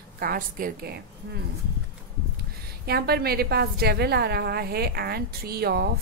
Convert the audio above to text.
Cards गिर गए। यहाँ पर मेरे पास डेविल आ रहा है and 3 of